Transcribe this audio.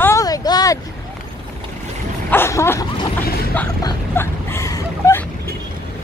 Oh my God!